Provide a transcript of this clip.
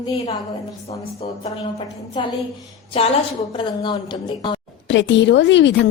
రాఘవేంద్ర స్వామి స్తోత్రాలను పఠించాలి. చాలా శుభప్రదంగా ఉంటుంది. ప్రతిరోజు ఈ విధంగా.